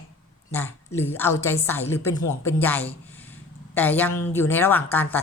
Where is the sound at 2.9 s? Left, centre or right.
Centre.